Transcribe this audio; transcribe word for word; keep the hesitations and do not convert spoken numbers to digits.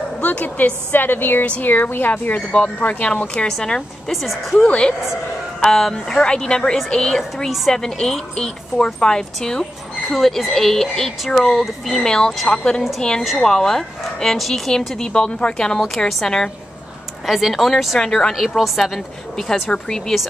Look at this set of ears here we have here at the Baldwin Park Animal Care Center. This is Coolet. Um, her I D number is A three seven eight eight four five two. Coolet is a eight-year-old female chocolate and tan Chihuahua, and she came to the Baldwin Park Animal Care Center as an owner surrender on April seventh because her previous